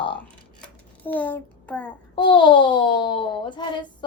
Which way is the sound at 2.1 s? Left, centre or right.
Centre.